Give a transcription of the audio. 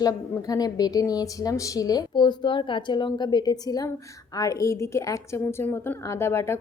এখানে বেটে নিয়েছিলাম শিলে, পোস্ত আর কাঁচা লঙ্কা বেটেছিলাম। আর এইদিকে 1 চামচের মতন আদা বাটা।